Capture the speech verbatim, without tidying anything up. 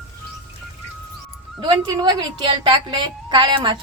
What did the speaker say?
दोन तीन वगळी तेल टाकले काळ्या.